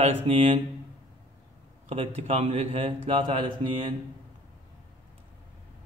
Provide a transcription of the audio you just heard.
على 2، خذ التكامل إلها 3 على 2.